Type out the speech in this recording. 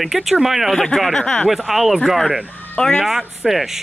Get your mind out of the gutter with Olive Garden, not fish.